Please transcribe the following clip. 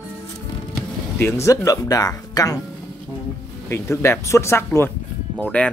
Tiếng rất đậm đà, căng, hình thức đẹp xuất sắc luôn, màu đen.